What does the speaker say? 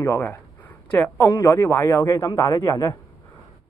咗嘅，即係空咗啲位啊。OK，咁但係呢啲人咧。